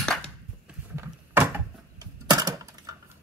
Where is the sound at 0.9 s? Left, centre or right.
Centre.